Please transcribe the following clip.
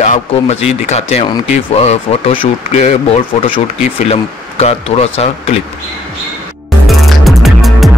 आपको मज़ीद दिखाते हैं उनकी photoshoot, bold photoshoot की फ़िल्म का थोड़ा सा क्लिप।